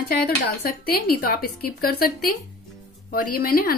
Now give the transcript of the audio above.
चाहे तो डाल सकते हैं, नहीं तो आप स्किप कर सकते हैं। और ये मैंने